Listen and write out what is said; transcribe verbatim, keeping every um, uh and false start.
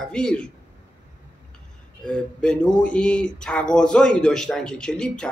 کویر به نوعی تقاضایی داشتن که کلیپ.